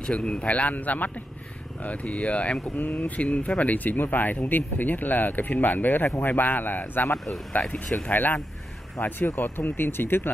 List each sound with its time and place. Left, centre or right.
0.0 s speech: left
2.8 s speech: left
7.5 s speech: left
8.1 s speech: left